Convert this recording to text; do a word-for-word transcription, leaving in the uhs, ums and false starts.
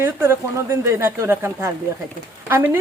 তোরে কোনোদিন দেই না কেউ এখান থাল দিয়ে খাইতে। আমি।